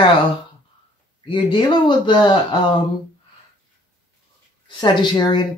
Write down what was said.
You're dealing with the Sagittarian.